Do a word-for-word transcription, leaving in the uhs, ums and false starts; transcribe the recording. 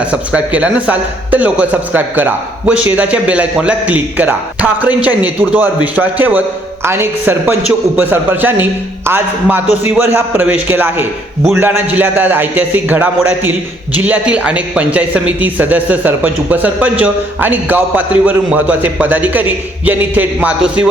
Subscribe केला नसाल तर लवकर सबस्क्राईब करा व शेजारच्या बेल आयकॉनला क्लिक करा. ठाकरेंच्या नेतृत्वावर विश्वास ठेवत अनेक सरपंच, उपसरपंचांनी आज मातोश्रीवर हा प्रवेश केला आहे. बुलढाणा जिल्ह्यात आज ऐतिहासिक घडामोडातील जिल्ह्यातील अनेक पंचायत समिती सदस्य, सरपंच, उपसरपंच आणि गाव पातळीवरील महत्त्वाचे पदाधिकारी यांनी थेट मातोश्रीवर.